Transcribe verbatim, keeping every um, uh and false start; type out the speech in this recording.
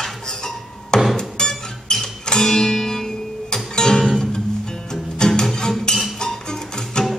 (no speech)